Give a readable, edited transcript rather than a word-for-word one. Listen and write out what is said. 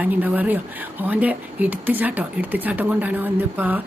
വാങ്ങിണ്ടാവും അറിയോ? ഓന്റെ എടുത്തുചാട്ടം കൊണ്ടാണ് ഓനിപ്പോൾ.